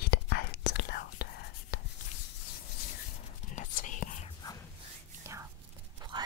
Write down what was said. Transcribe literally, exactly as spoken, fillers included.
Allzu laut hört. Und deswegen, ähm, ja, freue